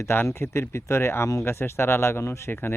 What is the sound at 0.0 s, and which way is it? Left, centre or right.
Speech, left.